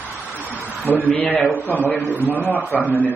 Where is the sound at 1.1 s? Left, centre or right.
Left.